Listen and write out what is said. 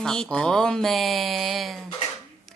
Φακό με.